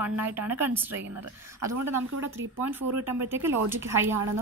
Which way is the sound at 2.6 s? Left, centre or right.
Centre.